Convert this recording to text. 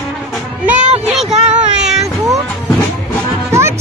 मैं अपने गांव आया हूँ। तो।